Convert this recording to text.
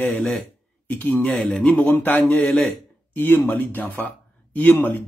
Yɛlɛ, i k'i ɲɛ yɛlɛ. Ni mɔgɔ min t'a ɲɛ yɛlɛ, i ye Mali janfa, i ye Mali.